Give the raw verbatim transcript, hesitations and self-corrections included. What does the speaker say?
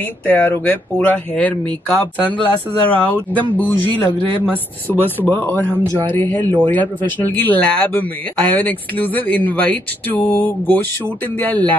तैयार हो गए, पूरा hair, makeup, sunglasses are out, एकदम बूजी लग रहे हैं मस्त सुबह सुबह। और हम जा रहे हैं लॉरियल प्रोफेशनल की लैब में। I have an exclusive invite to go shoot in their lab.